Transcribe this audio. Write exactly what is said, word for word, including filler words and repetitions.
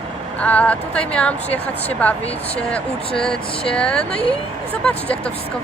A tutaj miałam przyjechać się bawić, e, uczyć się, no i zobaczyć, jak to wszystko.